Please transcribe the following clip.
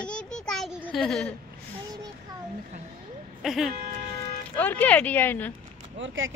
भी गाड़ी निकली। और क्या है डिजाइन? और क्या?